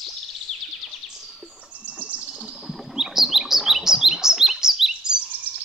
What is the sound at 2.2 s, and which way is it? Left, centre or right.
Chirp, centre.